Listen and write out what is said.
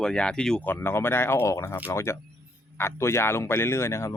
ตัวยาที่อยู่ก่อนเราก็ไม่ได้เอาออกนะครับ เราก็จะ อัดตัวยาลงไปเรื่อยๆนะครับ